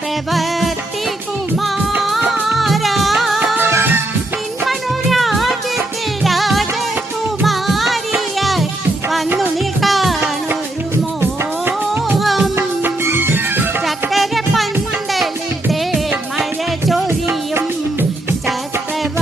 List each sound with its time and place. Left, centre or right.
0.3 s music: centre
2.0 s music: centre
4.6 s music: centre
11.2 s music: right
12.1 s music: centre
12.8 s music: right
13.8 s music: centre
17.1 s music: right